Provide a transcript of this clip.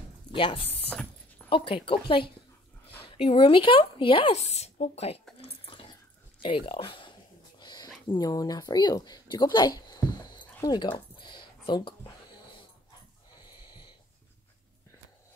Yes. Okay, go play. Are you Rumiko? Yes. Okay. There you go. No, not for you. You go play. Here we go. Thunk.